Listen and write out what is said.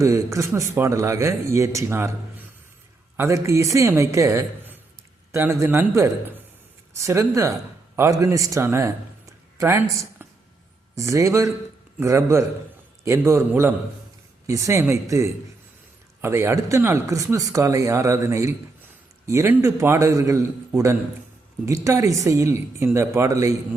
Christmas பாடலாக இயற்றினார். அதற்கு இசையமைக்க தனது நண்பர் சிறந்த ஆர்கனிஸ்டான பிரான்ஸ் ஜேவர் கிரப்பர் என்பவர் மூலம் இசையமைத்து அதை அடுத்த நாள் கிறிஸ்துமஸ் காலை ஆராதனையில் இரண்டு பாடகர்கள் உடன் கிட்டார் இசையில் இந்த பாடலை.